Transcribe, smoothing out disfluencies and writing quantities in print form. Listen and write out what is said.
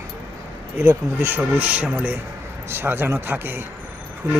এরকম যদি সবুজ শ্যামলে সাজানো থাকে, ফুলে।